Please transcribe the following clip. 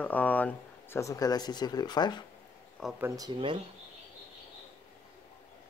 On Samsung Galaxy Z Flip 5, open Gmail.